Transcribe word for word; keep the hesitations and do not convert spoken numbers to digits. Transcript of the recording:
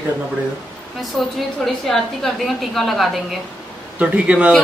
करना पड़ेगा। मैं सोच रही हूँ थोड़ी सी आरती कर देंगे, टीका लगा देंगे। तो ठीक है, मैं।